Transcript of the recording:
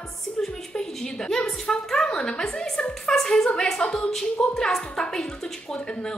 Simplesmente perdida. E aí vocês falam, tá, mana, mas isso é muito fácil resolver, é só tu te encontrar, se tu tá perdido, tu te encontra. Não.